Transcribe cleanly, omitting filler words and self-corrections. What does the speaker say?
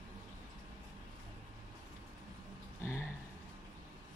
うん。